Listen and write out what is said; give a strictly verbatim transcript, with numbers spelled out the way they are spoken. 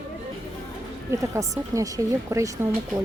І така сукня ще є в коричневому кольорі.